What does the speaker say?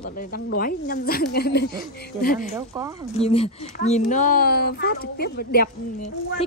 Dạo này đang đói nhăn răng. Đâu có. Nhìn nó phát trực tiếp và đẹp. Thích.